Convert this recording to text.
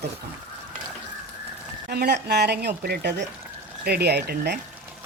എടുക്കണം. നമ്മൾ നാരങ്ങ ഉപ്പിലിട്ടത് റെഡി ആയിട്ടുണ്ട്.